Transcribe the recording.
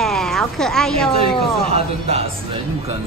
好可爱哟。这里可是哈根达斯，你怎么可能？